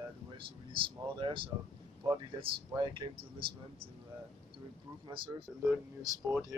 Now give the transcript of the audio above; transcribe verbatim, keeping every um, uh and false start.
Uh, the waves are really small there, so partly that's why I came to Lisbon, to, uh, to improve my surf and learn a new sport here.